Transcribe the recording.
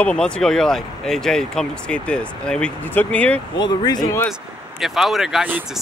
Couple months ago, you're like, hey Jay, come skate this. And you took me here. Well, the reason was, if I would have got you to